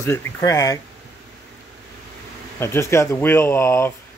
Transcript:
It cracked. I just got the wheel off.